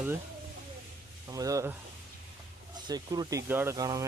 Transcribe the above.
அது நம்ம ஏதோ செக்யூரிட்டி கார்டை காணாம.